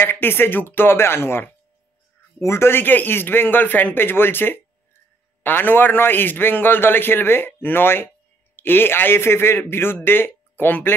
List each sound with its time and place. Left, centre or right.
0.0 s a man's voice: left